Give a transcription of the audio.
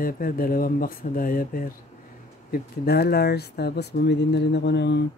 Diaper, dalawang box na diaper. $50. Tapos bumili na rin ako ng